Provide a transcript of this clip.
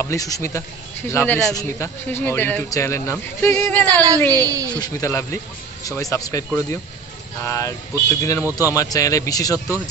Lovely Susmita, lovely Susmita, ওর YouTube চ্যানেলের নাম Susmita lovely. Susmita lovely, সবাই সাবস্ক্রাইব করে দিও। আর প্রত্যেক দিনের মতো আমার চ্যানেলে বিশেষত্ব।